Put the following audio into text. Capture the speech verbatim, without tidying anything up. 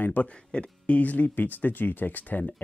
But it easily beats the G T X ten.